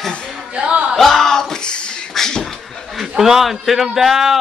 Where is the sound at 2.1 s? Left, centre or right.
Centre.